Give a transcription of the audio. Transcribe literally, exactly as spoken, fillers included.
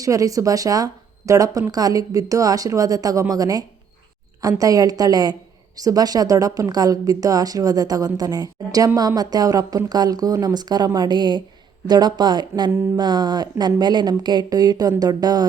ಈಶ್ವರಿ ಸುಭಾಷ, ದೊಡ್ಡಪ್ಪನ ಕಾಲಿಗೆ ಬಿದ್ದು ಆಶೀರ್ವಾದ ತಗೋ ಮಗನೇ ಅಂತ ಹೇಳ್ತಾಳೆ. ಸುಭಾಷ ದೊಡ್ಡಪ್ಪನ ಕಾಲಿಗೆ ಬಿದ್ದು ಆಶೀರ್ವಾದ ತಗೊತಾನೆ. ಅಜ್ಜಮ್ಮ ಮತ್ತು ಅವ್ರ ಅಪ್ಪನ ಕಾಲ್ಗೂ ನಮಸ್ಕಾರ ಮಾಡಿ, ದೊಡ್ಡಪ್ಪ, ನನ್ನ ನನ್ನ ಮೇಲೆ ನಂಬಿಕೆ ಇಟ್ಟು ಇಟ್ಟೊಂದು ದೊಡ್ಡ.